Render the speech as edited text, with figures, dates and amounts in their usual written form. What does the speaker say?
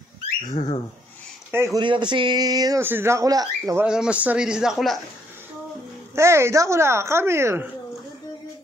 Hey, kunin natin si Dracula. Nawala na naman sa sarili si Dracula. Hey, Dracula, come here.